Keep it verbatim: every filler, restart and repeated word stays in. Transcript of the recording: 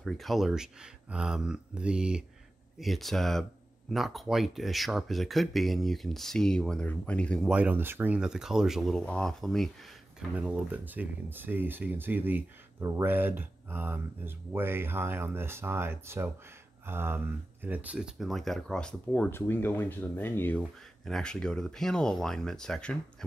Three colors. Um, the it's uh, not quite as sharp as it could be, and you can see when there's anything white on the screen that the color's a little off. Let me come in a little bit and see if you can see. So you can see the, the red um, is way high on this side. So, um, and it's, it's been like that across the board. So we can go into the menu and actually go to the panel alignment section. And